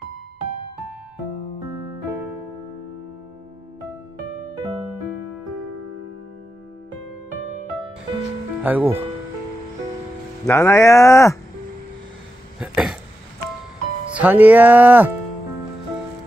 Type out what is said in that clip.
아이고, 나나야, 산이야.